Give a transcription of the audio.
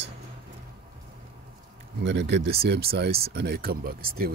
I'm gonna get the same size and I come back. Stay with.